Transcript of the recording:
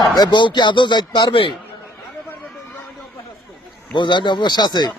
বউ কি আদৌ যাইতে পারবে? বউ জানি অবশ্য আছে।